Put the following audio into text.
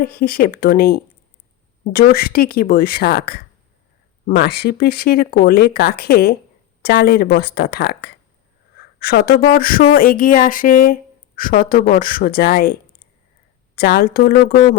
হিসেব তো নেই, জ্যৈষ্ঠী কি বৈশাখ, মাসি পিসির কোলে কাখে চালের বস্তা থাক। শতবর্ষ এগিয়ে আসে, শতবর্ষ যায়, চাল তোলো গো।